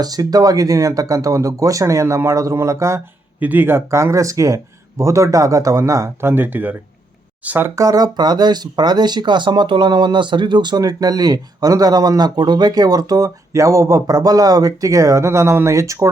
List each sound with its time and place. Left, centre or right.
0.0 s speech: right
3.4 s speech: right
6.3 s speech: right
7.8 s speech: right